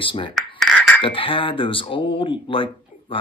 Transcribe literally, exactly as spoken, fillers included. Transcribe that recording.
Basement that had those old, like,